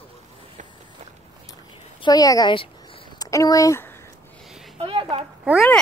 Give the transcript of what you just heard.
So yeah, guys. Anyway, Oh yeah, guys. We're gonna